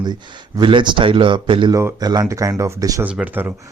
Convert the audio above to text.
Village style పెళ్లిలో ఎలాంటి kind of dishes పెడతారు.